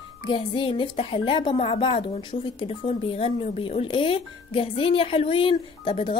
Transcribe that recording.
جاهزين نفتح اللعبة مع بعض ونشوف التليفون بيغني وبيقول إيه؟ جاهزين يا حلوين؟ طب.